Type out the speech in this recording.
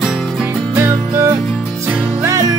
Remember to let her.